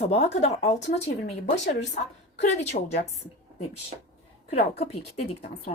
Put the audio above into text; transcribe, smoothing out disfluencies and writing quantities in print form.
Sabaha kadar altına çevirmeyi başarırsan kraliçe olacaksın demiş. Kral kapıyı kilitledikten sonra.